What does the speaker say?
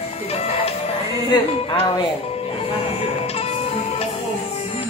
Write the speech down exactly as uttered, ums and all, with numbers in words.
Tiba saatnya. Amin.